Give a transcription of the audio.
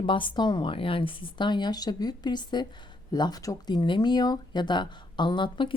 Baston var. Yani sizden yaşça büyük birisi laf çok dinlemiyor ya da anlatmak